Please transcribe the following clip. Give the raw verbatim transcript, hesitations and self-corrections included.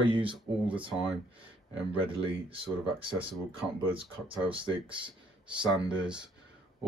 I use all the time and readily sort of accessible: cotton buds, cocktail sticks, sanders.